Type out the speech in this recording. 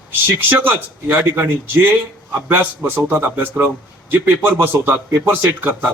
शिक्षकच या ठिकाणी जे अभ्यास बसवतात, अभ्यासक्रम, जे पेपर बसवतात, पेपर सेट करतात.